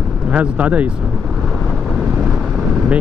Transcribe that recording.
O resultado é isso. Bem.